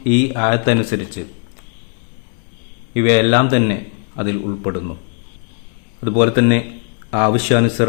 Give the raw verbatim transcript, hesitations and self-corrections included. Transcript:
ഈ ആയത്തനുസരിച്ച് ഇവയെല്ലാം തന്നെ അതിൽ ഉൾപ്പെടുന്നു. അതുപോലെ തന്നെ ആവശ്യാനുസരണം.